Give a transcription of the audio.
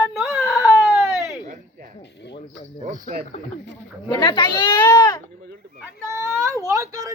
நோய். என்ன தாயே? அண்ணா ஓக்கர.